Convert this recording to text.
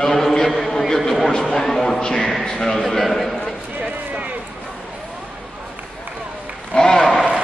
We'll give the horse one more chance. How's that? All right.